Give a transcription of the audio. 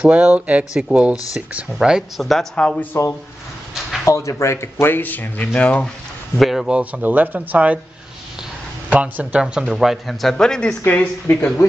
12, x equals 6, right? So that's how we solve algebraic equations, you know, variables on the left-hand side, constant terms on the right-hand side. But in this case, because we